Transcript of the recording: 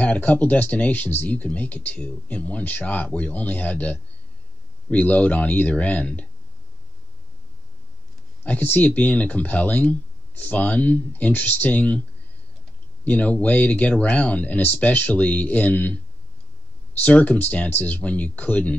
Had a couple destinations that you could make it to in one shot where you only had to reload on either end. I could see it being a compelling, fun, interesting, way to get around, and especially in circumstances when you couldn't.